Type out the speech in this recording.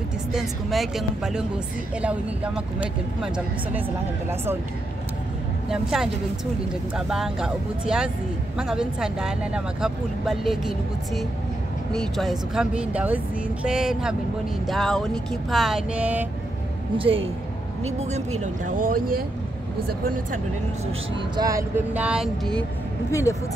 Distance Gumede, ngumbhalo wengosi elawini likaMagumede liphuma njalo kwiSolezwe Langempelasonto. Namhlanje bengithuli nje ngicabanga ukuthi yazi mangabe nithandana namakhaphuli kubalulekile ukuthi niyijwayeze ukuhamba iy'ndawo ezinhle, nihambe nibone iy'ndawo, nikhiphane nje, nibuke impilo ndawonye ukuze khona uthando lenu luzoshintsha lube mnandi, niphinde futhi.